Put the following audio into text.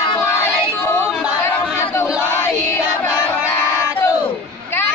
Assalamualaikum warahmatullahi wabarakatuh.